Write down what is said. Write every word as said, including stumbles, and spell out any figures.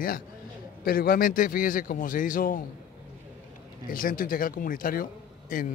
Pero igualmente, fíjese cómo se hizo el Centro Integral Comunitario en